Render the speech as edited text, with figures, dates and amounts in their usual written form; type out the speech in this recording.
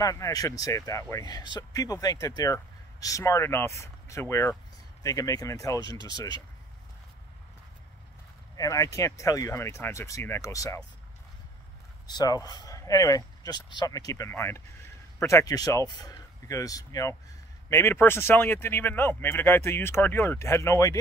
I shouldn't say it that way. So people think that they're smart enough to where they can make an intelligent decision. And I can't tell you how many times I've seen that go south. So anyway, just something to keep in mind. Protect yourself because, you know, maybe the person selling it didn't even know. Maybe the guy at the used car dealer had no idea.